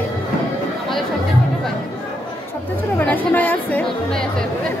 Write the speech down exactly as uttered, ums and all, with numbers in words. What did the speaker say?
আমাদের সবচেয়ে ছোট ভাই। সবচেয়ে ছোট ভাই না, শোনাই আছে। শোনাই আছে।